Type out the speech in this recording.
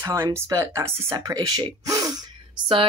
Times, but that's a separate issue. So